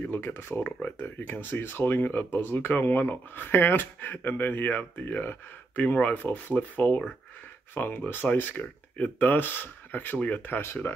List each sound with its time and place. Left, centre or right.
0.1 s speech: left